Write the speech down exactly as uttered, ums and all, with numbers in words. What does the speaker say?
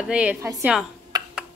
Fazer ele, faz assim, ó.